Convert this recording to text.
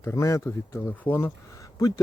Інтернету, від телефону. Будьте